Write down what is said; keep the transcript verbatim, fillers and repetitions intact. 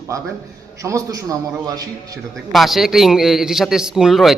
পাবেন সমস্ত সোনামুড়াবাসী সেটা থেকে। পাশে একটা ইং- এটির সাথে স্কুল রয়েছে।